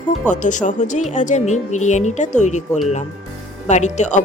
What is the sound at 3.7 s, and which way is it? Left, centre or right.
Speech, left.